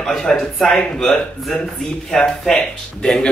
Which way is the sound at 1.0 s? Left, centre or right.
Centre.